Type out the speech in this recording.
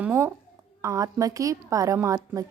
ఆత్మకి పరమాత్మకి.